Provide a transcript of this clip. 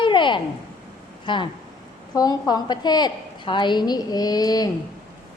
Thailand ค่ะ ธงของประเทศไทยนี่เอง